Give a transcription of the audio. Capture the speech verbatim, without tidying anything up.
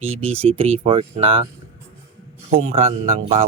P V C three fourth na home run ng baboy.